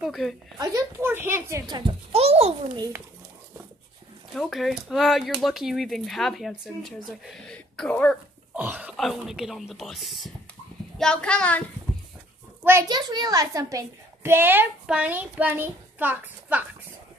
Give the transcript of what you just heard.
Okay. I just poured hand sanitizer all over me. Okay. You're lucky you even have hand sanitizer. Gar, oh, I want to get on the bus. Yo, come on. Wait, I just realized something. Bear, bunny, bunny, fox, fox.